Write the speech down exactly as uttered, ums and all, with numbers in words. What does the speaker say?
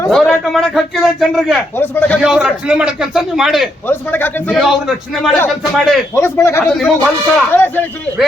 ಹೋರಾಟ ಮಾಡಕ್ ಹಕ್ಕಿದೆ ಜನರಿಗೆ. ಹೊಲಸು ಮಾಡಕ್ ನೀವು ಅವ್ರ ರಕ್ಷಣೆ ಮಾಡೋ ಕೆಲಸ ನೀವು ಮಾಡಿ. ಹೊಲಸು ಮಾಡಕ್ ಹಾಕಿ. ನೀವು ಅವ್ರ ರಕ್ಷಣೆ ಮಾಡೋ ಕೆಲಸ ಮಾಡಿ. ಹೊಲಸು ಮಾಡಕ್ ಅದು ನಿಮಗ್ ಹೊಲಸ. ಸರಿ, ಸರಿ, ಸರಿ.